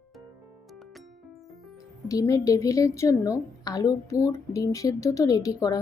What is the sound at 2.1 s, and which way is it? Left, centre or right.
A woman's voice, centre.